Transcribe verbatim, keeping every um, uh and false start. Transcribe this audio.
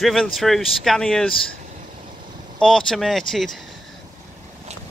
Driven through Scania's automated.